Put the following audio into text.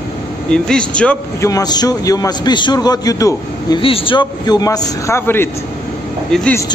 In this job you must be sure what you do. In this job you must have read. In this